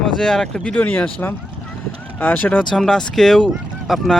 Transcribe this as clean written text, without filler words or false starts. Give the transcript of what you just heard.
মাঝে আর একটা ভিডিও নিয়ে আসলাম, সেটা হচ্ছে আমরা আজকেও আপনার।